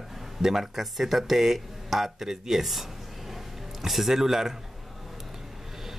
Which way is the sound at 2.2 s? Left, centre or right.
Centre.